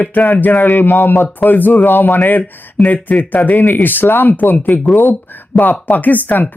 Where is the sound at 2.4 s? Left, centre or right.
Left.